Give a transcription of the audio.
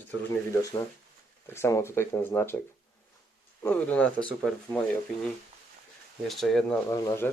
To różnie widoczne. Tak samo tutaj ten znaczek. No, wygląda to super w mojej opinii. Jeszcze jedna ważna rzecz.